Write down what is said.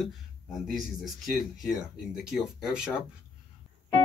And this is the scale here in the key of F sharp.